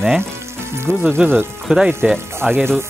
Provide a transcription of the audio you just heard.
ね。ぐずぐず砕いてあげる。